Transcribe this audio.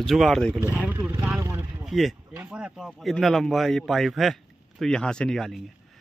जुगाड़ देख लो, ये इतना लंबा ये पाइप है तो यहाँ से निकालेंगे।